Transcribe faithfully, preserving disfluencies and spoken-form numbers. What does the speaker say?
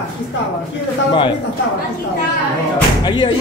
Aquí estaba, aquí estaba, aquí estaba, aquí estaba. Ahí, ahí.